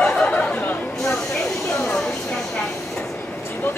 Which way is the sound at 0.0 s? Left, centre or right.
Centre.